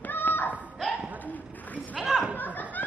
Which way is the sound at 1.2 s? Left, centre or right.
Left.